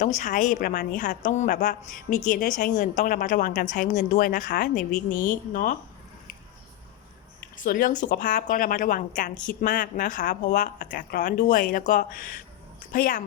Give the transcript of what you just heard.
ต้องใช้ประมาณนี้ค่ะ ต้องแบบว่ามีเกณฑ์ได้ใช้เงินต้องระมัดระวังการใช้เงินด้วยนะคะ ในวีคนี้เนาะ ส่วนเรื่องสุขภาพก็ระมัดระวังการคิดมากนะคะ เพราะว่าอากาศร้อนด้วย แล้วก็ พยายาม